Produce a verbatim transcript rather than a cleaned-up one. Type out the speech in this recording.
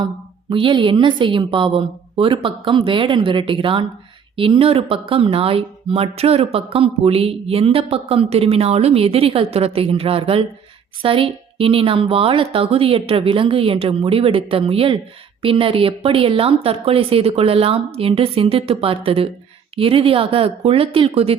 முயல் என்ன செய்யும் பாவம்? ஒரு பக்கம் வேடன் விரட்டுகிறான், இன்னொரு பக்கம் நாய், மற்றொரு பக்கம் புலி, எந்த பக்கம் திரும்பினாலும் எதிரிகள் துரத்துகின்றார்கள். சரி, இனி நாம் வாழ தகுதியற்ற விலங்கு என்று முடிவெடுத்த முயல் பின்னர் எப்படியெல்லாம் தற்கொலை செய்து கொள்ளலாம் என்று சிந்தித்து பார்த்தது. இறுதியாக குளத்தில் குதி.